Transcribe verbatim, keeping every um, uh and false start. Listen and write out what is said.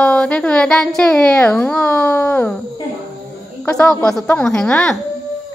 Thế thôi đang chơi ừ. Có số có số tông hàng á.